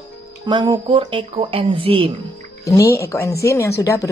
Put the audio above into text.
Mengukur ekoenzim. Ini ekoenzim yang sudah